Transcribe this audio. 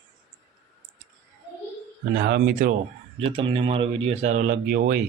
અને હા મિત્રો, જો તમને મારો વિડીયો સારો લાગ્યો હોય.